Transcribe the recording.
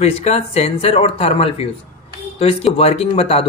Fridge का sensor और thermal fuse. तो इसकी वर्किंग बता दूं।